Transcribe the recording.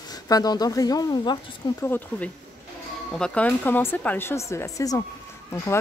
Enfin, dans le rayon, on va voir tout ce qu'on peut retrouver. On va quand même commencer par les choses de la saison. Donc on va